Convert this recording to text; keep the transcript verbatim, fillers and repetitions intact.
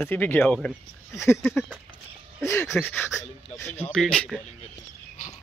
भी गया होगा ना। पीठ।